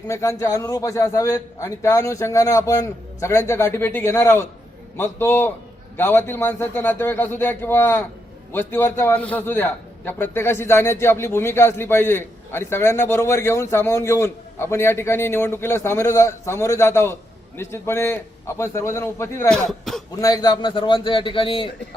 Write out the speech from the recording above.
एकमेकांचे अनुरूप असे असावेत आणि त्या अनुषंगानं आपण सगळ्यांच्या गाठीभेटी घेणार आहोत. मग तो गावातील माणसाचा नातेवाईक असू द्या किंवा वस्तीवरचा माणूस असू द्या, त्या प्रत्येकाशी जाण्याची आपली भूमिका असली पाहिजे आणि सगळ्यांना बरोबर घेऊन, सामावून घेऊन आपण या ठिकाणी निवडणुकीला सामोरे जात आहोत. निश्चितपणे आपण सर्वजण उपस्थित राहिला. पुन्हा एकदा आपणा सर्वांचं या ठिकाणी.